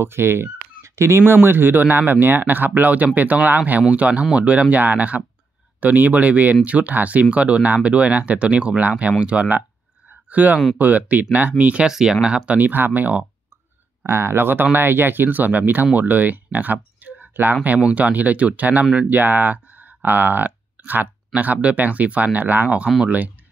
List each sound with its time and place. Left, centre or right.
0.0 s speech: right
0.8 s a sound: right
1.2 s speech: right
4.1 s speech: centre
4.4 s speech: right
11.8 s speech: centre
12.4 s speech: right
14.0 s speech: right
17.7 s speech: right